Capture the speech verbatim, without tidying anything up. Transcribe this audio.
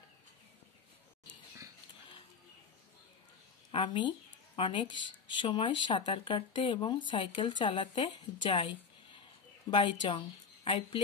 আমি অনেক সময় সাঁতার কাটতে এবং সাইকেল চালাতে যাই। বাইচং। I play.